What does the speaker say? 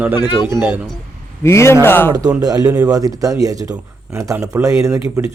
എന്നോടൊക്കെ ചോദിക്കുന്നുണ്ടായിരുന്നു. വീഴണ്ട. എടുത്തുകൊണ്ട് അല്ലുവിനെ ഒരു ഭാഗത്ത് ഇരുത്താൻ വിചാരിച്ചിട്ടോ. അങ്ങനെ തണുപ്പുള്ള ഏരിയ നോക്കി പിടിച്ചു.